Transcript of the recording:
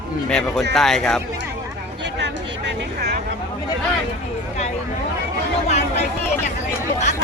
แม่เป็นคนใต้ครับ เรียกตามทีไปไหมคะ ไม่ได้ไปไกลเนอะเมื่อวานไปที่อย่างอะไรที่ตัด